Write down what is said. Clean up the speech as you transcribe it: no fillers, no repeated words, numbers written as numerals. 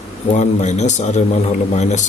One minus আর এর মান হলো মাইনাস।